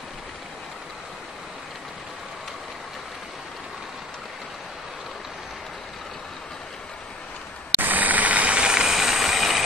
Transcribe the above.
(no speech)